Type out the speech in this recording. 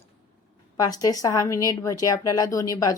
5 ते 6 मिनिट भजे आपल्याला दोन्ही बाजू.